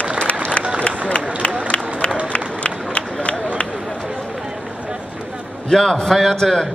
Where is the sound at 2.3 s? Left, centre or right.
Left.